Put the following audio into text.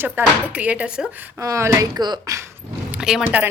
చెప్తారంటే creators like ఏమంటారంటే.